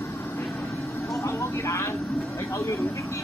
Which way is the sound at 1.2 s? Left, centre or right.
Left.